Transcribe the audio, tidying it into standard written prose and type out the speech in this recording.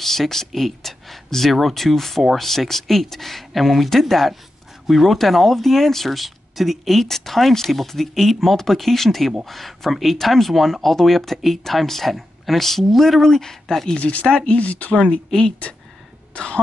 6, 8. 0, 2, 4, 6, 8. And when we did that, we wrote down all of the answers to the 8 times table, to the 8 multiplication table, from 8 times 1 all the way up to 8 times 10. And it's literally that easy. It's that easy to learn the 8